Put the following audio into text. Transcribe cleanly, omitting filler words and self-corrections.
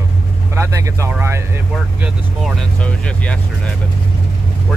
But I think it's all right. It worked good this morning, so it was just yesterday. But we're